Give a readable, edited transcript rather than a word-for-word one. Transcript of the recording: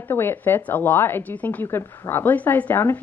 The way it fits a lot. I do think you could probably size down if